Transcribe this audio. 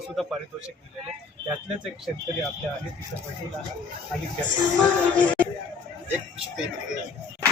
सुद्धा पारितोषिक दिलेले. त्यातलेच एक शेतकरी आपले आहेत इथं बसून आणि एक.